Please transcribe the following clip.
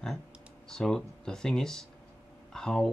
So the thing is, how